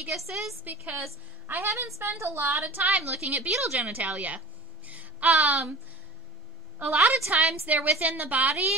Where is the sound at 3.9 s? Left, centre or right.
Right.